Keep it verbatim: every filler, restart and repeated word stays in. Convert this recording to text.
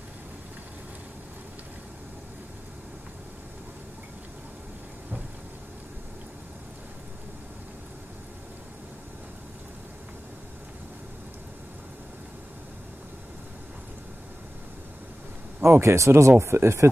Okay, so it does all fit, it fits.